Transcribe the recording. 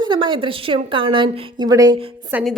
മനോഹരമായ ദൃശ്യം കാണാൻ ഇവിടെ.